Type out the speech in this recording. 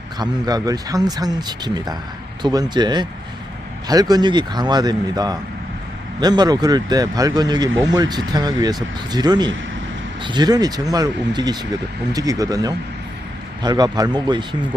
감각을 향상시킵니다. 두 번째, 발 근육이 강화됩니다. 맨발로 걸을 때 발 근육이 몸을 지탱하기 위해서 부지런히 부지런히 정말 움직이거든요. 발과 발목의 힘과